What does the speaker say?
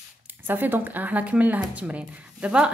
صافي، donc حنا كملنا هاد التمرين. دابا.